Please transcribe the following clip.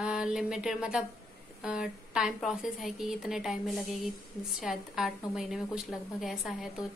Limited मतलब time process है कि इतने टाइम में लगेगी, शायद 8-9 महीने में कुछ लगभग ऐसा है। तो।